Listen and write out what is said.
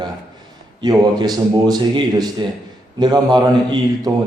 여호와께서 모세에게 이르시되 내가 말하는 이 일도